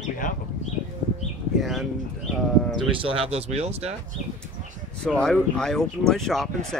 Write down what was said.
We have them. And do we still have those wheels, Dad? So I opened my shop in San